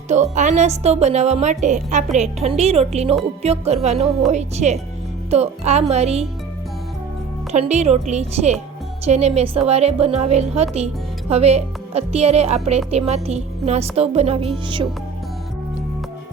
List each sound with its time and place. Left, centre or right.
0.1 s a woman's voice: right
7.5 s a woman's voice: right